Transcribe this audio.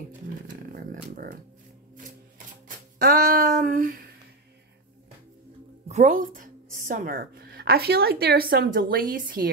Remember. Growth, summer. I feel like there are some delays here.